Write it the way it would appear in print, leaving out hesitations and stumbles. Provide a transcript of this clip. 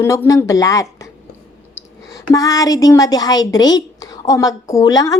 Ng balat. Maaari ding ma-dehydrate o magkulang ang